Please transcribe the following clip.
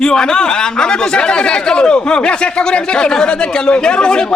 আমি তো চেষ্টা করে দেখতে লো। মিয়া, চেষ্টা করে আমি দেখতে লো।